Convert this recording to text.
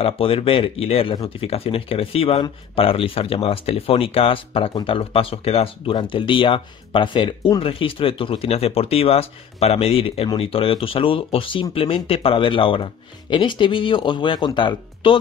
Para poder ver y leer las notificaciones que reciban, para realizar llamadas telefónicas, para contar los pasos que das durante el día, para hacer un registro de tus rutinas deportivas, para medir el monitoreo de tu salud o simplemente para ver la hora. En este vídeo os voy a contar todas